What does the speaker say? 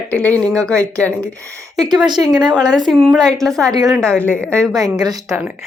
ലൈനിങ്ങൊക്കെ വയ്ക്കുകയാണെങ്കിൽ. എനിക്ക് പക്ഷേ ഇങ്ങനെ വളരെ സിമ്പിളായിട്ടുള്ള സാരികളുണ്ടാവില്ലേ, അത് ഭയങ്കര ഇഷ്ടമാണ്.